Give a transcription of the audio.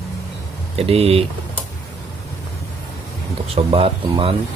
Jadi untuk sobat teman.